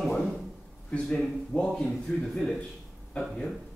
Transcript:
Someone who's been walking through the village uphill.